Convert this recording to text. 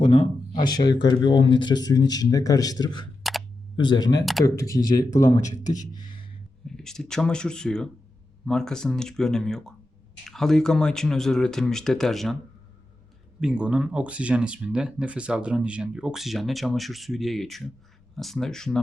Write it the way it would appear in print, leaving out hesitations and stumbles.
Bunu aşağı yukarı bir 10 litre suyun içinde karıştırıp üzerine döktük, iyice bulamaç ettik. İşte çamaşır suyu, markasının hiçbir önemi yok. Halı yıkama için özel üretilmiş deterjan. Bingo'nun Oksijen isminde nefes aldıran hijyen diyor. Oksijenle çamaşır suyu diye geçiyor. Aslında şundan